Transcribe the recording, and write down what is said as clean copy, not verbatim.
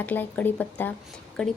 टाकला आहे कढीपत्ता. कढी.